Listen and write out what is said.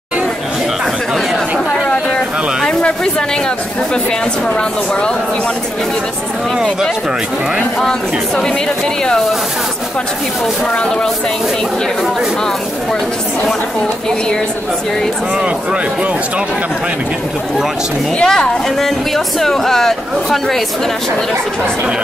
Hi, Roger. Hello. I'm representing a group of fans from around the world. We wanted to give you this as a thank you Oh, that's gift. very kind. Thank you. So we made a video of just a bunch of people from around the world saying thank you for just a wonderful few years of the series. Oh, great. Well, start a campaign and get them to write some more. Yeah, and then we also fundraise for the National Literacy Trust.